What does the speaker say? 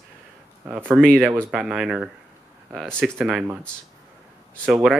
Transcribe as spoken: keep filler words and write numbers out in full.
Uh, for me, that was about nine or uh, six to nine months. So what I